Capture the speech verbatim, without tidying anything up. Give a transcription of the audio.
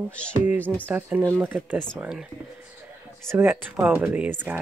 Shoes and stuff. And then look at this one. So we got twelve of these guys.